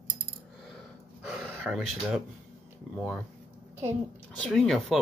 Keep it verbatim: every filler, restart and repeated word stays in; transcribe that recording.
Alright, mix it up more. Can, Speaking of float.